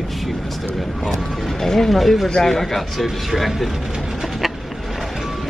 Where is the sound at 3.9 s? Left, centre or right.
Centre.